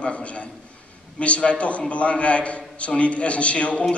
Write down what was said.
Voor zijn, missen wij toch een belangrijk, zo niet essentieel onderdeel.